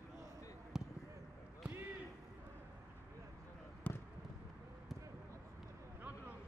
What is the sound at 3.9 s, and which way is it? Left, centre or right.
Basketball bounce, left.